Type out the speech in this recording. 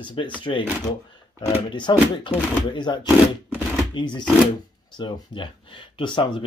It's a bit strange, but it sounds a bit clunky, but it is actually easy to do. So yeah, just sounds a bit.